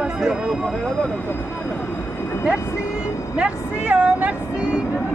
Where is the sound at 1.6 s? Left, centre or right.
Centre.